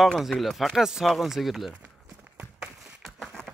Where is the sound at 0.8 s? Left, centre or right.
Centre.